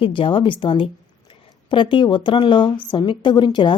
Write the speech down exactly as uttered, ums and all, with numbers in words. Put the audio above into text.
జవాబిస్తోంది. ప్రతి ఉత్తరంలో సంయుక్త గురించి.